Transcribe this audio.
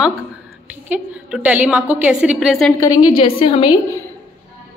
ठीक है, तो टैली मार्क को कैसे रिप्रेजेंट करेंगे, जैसे हमें।